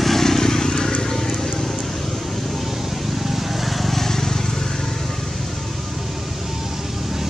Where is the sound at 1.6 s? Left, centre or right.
Centre.